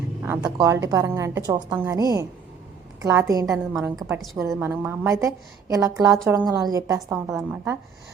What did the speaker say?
అంత క్వాలిటీ పరంగా అంటే చూస్తాం కానీ క్లాత్ ఏంటనేది మనం ఇంకా పట్టించుకోలేదు. మనం మా అమ్మ అయితే ఇలా క్లాత్ చూడంగా అలా చెప్పేస్తూ ఉంటుంది అనమాట.